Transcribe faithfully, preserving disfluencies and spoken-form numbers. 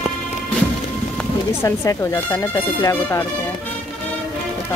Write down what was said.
ये जी सनसेट हो जाता है ना, तैसे फ्लैग उतारते हैं।